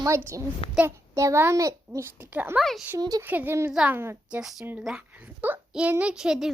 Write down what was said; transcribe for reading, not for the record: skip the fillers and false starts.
Amacımızda devam etmiştik ama şimdi kedimizi anlatacağız şimdi de. Bu yeni kedi.